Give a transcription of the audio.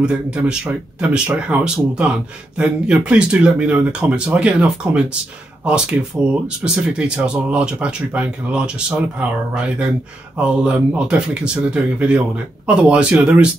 With it and demonstrate how it's all done, then, you know, please do let me know in the comments. If I get enough comments asking for specific details on a larger battery bank and a larger solar power array, then I'll definitely consider doing a video on it. Otherwise, you know, there is